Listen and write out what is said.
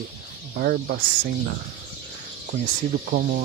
Barbacena, conhecido como